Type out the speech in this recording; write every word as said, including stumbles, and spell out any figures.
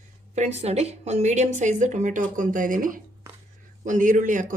Friends ನೋಡಿ, ಒಂದು medium ಸೈಜ್ದು tomato ಹಾಕ್ಕೊತಾ ಇದ್ದೀನಿ, ಒಂದು ಈರುಳ್ಳಿ ಹಾಕೊ.